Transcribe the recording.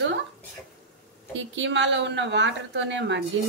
ఈ కీమాలో ఉన్న వాటర్తోనే మగ్గింది.